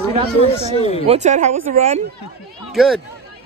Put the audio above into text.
What's that? How was the run? Good.